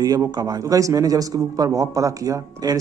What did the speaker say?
है वो कब आएगा। तो गाइस मैंने जब इसके ऊपर बहुत पता किया एंड।